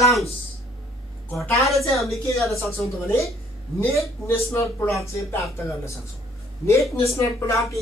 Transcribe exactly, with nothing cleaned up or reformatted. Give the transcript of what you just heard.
Allowance घटाएर चाहिँ हामीले के गर्न सक्छौँ त भने net national product चाहिँ प्राप्त गर्न सक्छौँ। Net national product.